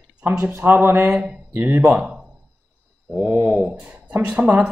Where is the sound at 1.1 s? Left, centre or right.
Centre.